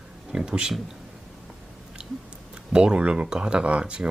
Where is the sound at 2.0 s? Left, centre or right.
Right.